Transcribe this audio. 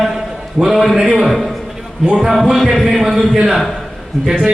गोदावरी नदीवर मोठा पूल त्या ठिकाणी मंजूर केला. त्याचा.